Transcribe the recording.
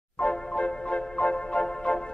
(no speech)